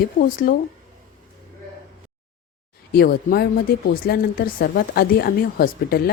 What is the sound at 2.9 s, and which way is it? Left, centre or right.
A woman's voice, left.